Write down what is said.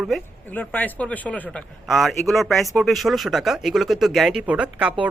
এগুলোর প্রাইস পড়বে 1600 টাকা। আর এগুলোর প্রাইস পড়বে 1600 টাকা। এগুলো কিন্তু গ্যারান্টি প্রোডাক্ট, কাপড়।